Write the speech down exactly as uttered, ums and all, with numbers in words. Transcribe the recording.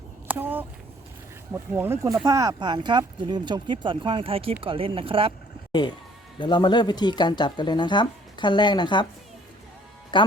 โชว์ หมดห่วงเรื่องคุณภาพผ่านครับ อย่าลืมชมคลิปสอนขว้างท้ายคลิปก่อนเล่นนะครับ เดี๋ยวเรามาเริ่มวิธีการจับกันเลยนะครับ ขั้นแรกนะครับ